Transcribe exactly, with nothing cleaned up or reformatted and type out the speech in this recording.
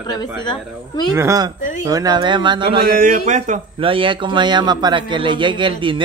Revestida. No, una vez, mano, lo ¿Cómo le dio puesto? Lo llegué, ¿cómo se llama? Para que le llegue el dinero.